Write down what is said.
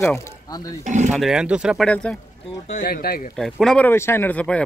गाव? आंधळी. आंधळे. आणि दुसरा पड्यालचा? तो टायगर. कुणाबरोबर शायनरचा पाय?